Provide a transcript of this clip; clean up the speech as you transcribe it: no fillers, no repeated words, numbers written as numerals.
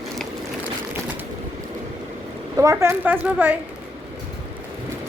তোমার প্যাম্পাস বাবাই।